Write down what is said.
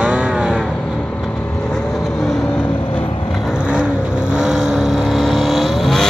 (no speech)